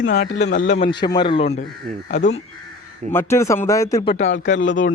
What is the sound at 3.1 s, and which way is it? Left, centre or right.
Speech, centre.